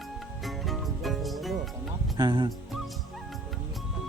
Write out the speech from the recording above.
हां हां.